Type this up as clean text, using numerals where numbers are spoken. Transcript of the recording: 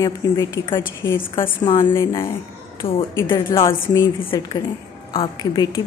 अपनी बेटी का जहेज़ का सामान लेना है तो इधर लाजमी विज़िट करें, आपकी बेटी।